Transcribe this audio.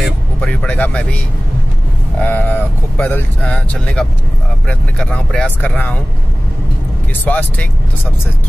ऊपर भी पड़ेगा। मैं भी खूब पैदल चलने का प्रयत्न कर रहा हूँ, प्रयास कर रहा हूँ कि स्वास्थ्य ठीक तो सबसे।